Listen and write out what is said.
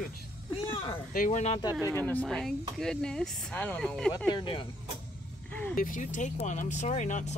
They are. They were not that big in the spring. My goodness. I don't know what they're doing. If you take one, I'm sorry, not sorry.